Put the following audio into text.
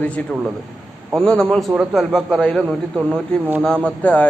ചോദിച്ചിട്ടുള്ളത്. ഒന്ന്, നമ്മൾ സൂറത്ത് അൽ ബഖറയിലെ 193-ാമത്തെ.